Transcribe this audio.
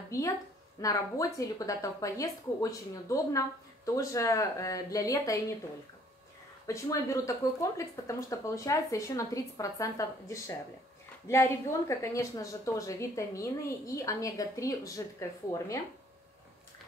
Обед, на работе или куда-то в поездку, очень удобно, тоже для лета и не только. Почему я беру такой комплекс? Потому что получается еще на 30% дешевле. Для ребенка, конечно же, тоже витамины и омега-3 в жидкой форме.